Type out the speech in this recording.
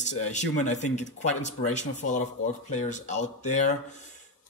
Human, I think it's quite inspirational for a lot of orc players out there.